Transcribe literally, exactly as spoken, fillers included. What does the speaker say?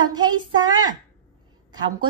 Hay xa? Không có.